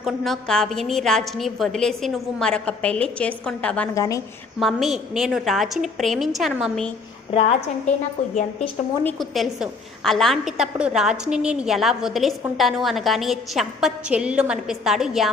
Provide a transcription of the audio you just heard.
అనుకుంటున్నావు? కావ్యని రాజ్ని వదిలేసి నువ్వు మరొక పెళ్ళి చేసుకుంటావనగానే, మమ్మీ నేను రాజుని ప్రేమించాను మమ్మీ, రాజ్ అంటే నాకు ఎంత ఇష్టమో నీకు తెలుసు, అలాంటి తప్పుడు రాజుని నేను ఎలా వదిలేసుకుంటాను అనగానే చెంప చెల్లు అనిపిస్తాడు.